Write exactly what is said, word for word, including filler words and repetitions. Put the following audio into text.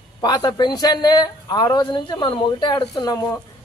పాత పెన్షన్నే ఆ రోజు నుంచి మనం ఒకటే అడుగుతున్నాము.